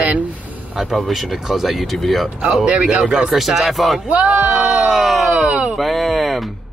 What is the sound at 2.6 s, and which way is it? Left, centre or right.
Speech, right.